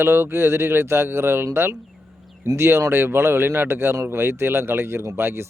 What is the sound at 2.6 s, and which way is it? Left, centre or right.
Speech, right.